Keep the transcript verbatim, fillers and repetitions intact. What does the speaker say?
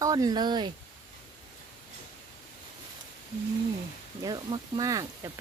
ต้นเลย เยอะมากๆเดี๋ยว